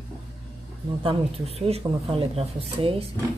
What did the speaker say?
Não tá muito sujo, como eu falei pra vocês.